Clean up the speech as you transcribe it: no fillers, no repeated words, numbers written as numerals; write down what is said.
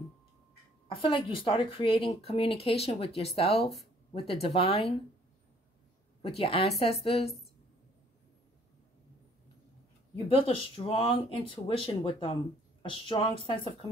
I feel like you started creating communication with yourself, with the divine, with your ancestors. You built a strong intuition with them, a strong sense of